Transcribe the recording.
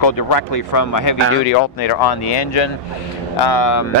Go directly from a heavy-duty alternator on the engine.